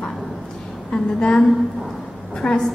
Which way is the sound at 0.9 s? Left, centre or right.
Centre.